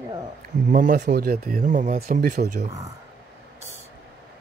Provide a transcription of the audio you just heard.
मम्मा सो जाती है ना, मम्मा तुम भी सो जाओ।